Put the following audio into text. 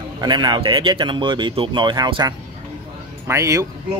Anh em nào chạy FZ 150 bị tuột nồi hao xăng, máy yếu.